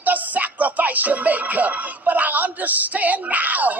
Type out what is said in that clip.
The sacrifice you make. But I understand now.